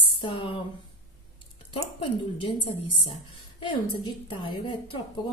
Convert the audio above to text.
Questa troppa indulgenza di sé. È un Sagittario che è troppo